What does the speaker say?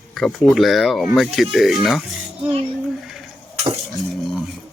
เขาพูดแล้วไม่คิดเองเนาะ